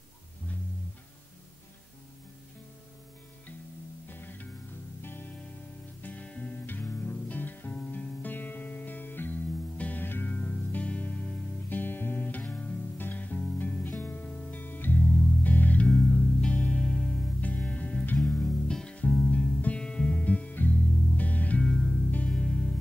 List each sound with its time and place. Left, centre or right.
4.1 s music: left
6.0 s music: left
10.3 s music: left
18.1 s music: centre
21.6 s music: centre
22.3 s music: left